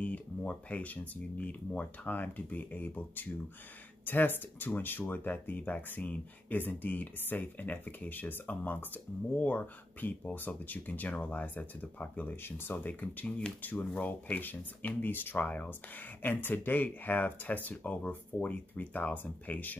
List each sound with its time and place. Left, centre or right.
0.0 s speech: left
12.4 s speech: left
12.8 s speech: left